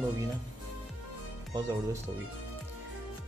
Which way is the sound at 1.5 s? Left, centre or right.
Centre.